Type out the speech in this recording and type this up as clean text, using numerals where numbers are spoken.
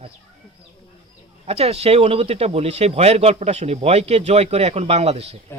আচ্ছা, সেই অনুভূতিটা বলি, সেই ভয়ের গল্পটা শুনি। ভয়কে জয় করে এখন বাংলাদেশে।